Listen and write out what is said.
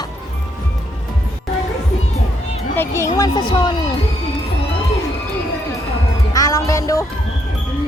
เด็กหญิงวันสชน อ่ะลองเดินดู